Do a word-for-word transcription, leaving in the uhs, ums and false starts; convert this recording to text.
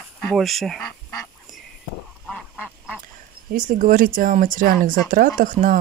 больше. Если говорить о материальных затратах на